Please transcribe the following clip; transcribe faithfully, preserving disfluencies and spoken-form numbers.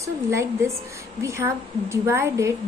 So like this we have divided.